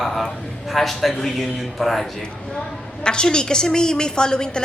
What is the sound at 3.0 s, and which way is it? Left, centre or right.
A woman's voice, left.